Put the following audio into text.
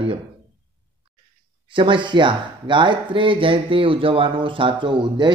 સમસ્યા: ગાયત્રી જયંતિ ઉજવવાનો સાચો ઉદ્દેશ.